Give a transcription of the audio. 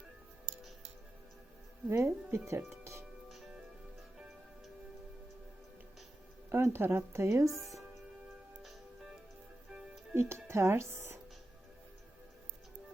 Ve bitirdik. Ön taraftayız. 2 ters.